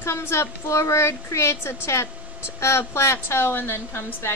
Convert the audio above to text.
Comes up forward, creates a plateau, and then comes back.